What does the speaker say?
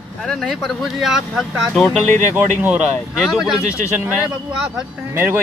अरे नहीं प्रभु जी, आप भक्त आदमी। टोटली रिकॉर्डिंग हो रहा है। जेतु पुलिस स्टेशन में। अरे बाबू आप भक्त हैं। मेरे को।